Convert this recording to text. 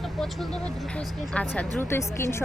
পছন্দ হয় দ্রুত স্ক্রিনশট। আচ্ছা, দ্রুত স্ক্রিনশট।